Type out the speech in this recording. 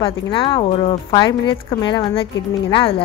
பார்த்தீங்கன்னா ஒரு 5 மினிட்ஸ்க்கு மேலே வந்து கிண்டிங்கன்னா அதில்.